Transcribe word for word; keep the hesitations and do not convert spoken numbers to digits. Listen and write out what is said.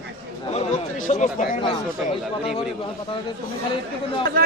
আমার বত্রিশশো বস্তা।